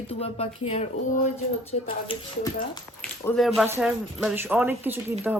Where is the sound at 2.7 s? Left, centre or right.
Centre.